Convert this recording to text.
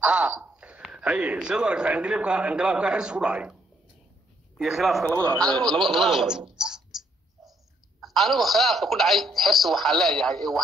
Ha. Haye, seed u aragtaa inqilaabka Xirsi ku dhacay iyo khilaafka labada oday? Anigu khilaafka ku dhacay Xirsi waxaan leeyahay.